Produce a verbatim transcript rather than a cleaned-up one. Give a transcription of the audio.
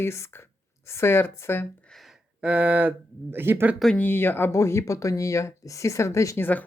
Тиск, серце, е, гіпертонія або гіпотонія, всі сердечні захворювання.